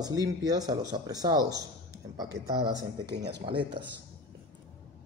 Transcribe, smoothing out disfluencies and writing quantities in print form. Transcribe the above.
Limpias a los apresados, empaquetadas en pequeñas maletas.